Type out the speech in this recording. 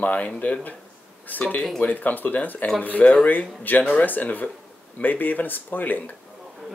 Minded city Completely. When it comes to dance, and Completely. Very generous and maybe even spoiling.